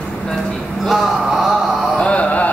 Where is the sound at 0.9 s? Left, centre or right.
Centre.